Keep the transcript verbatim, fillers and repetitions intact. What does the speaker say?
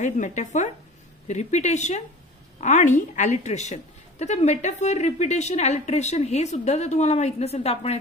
आहेत मेटॅफर, रिपिटेशन आणि ॲलिट्रेशन. तर ते मेटॅफर, रिपिटेशन, ॲलिट्रेशन हे सुद्धा जर तुम्हाला माहित नसेल तर आपण.